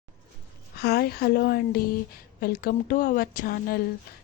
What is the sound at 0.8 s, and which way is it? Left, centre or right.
Speech, left.